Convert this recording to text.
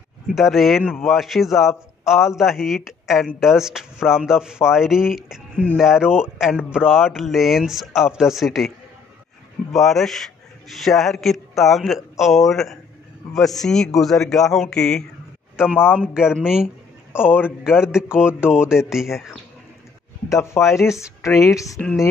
The rain washes off all the heat and dust from the fiery, narrow and broad lanes of the city. बारिश शहर की तंग और वसी गुज़रगाहों की तमाम गर्मी और गर्द को धो देती है। The fiery streets.